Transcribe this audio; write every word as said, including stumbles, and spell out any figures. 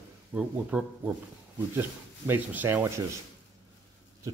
We're, we're, we're, we've just made some sandwiches to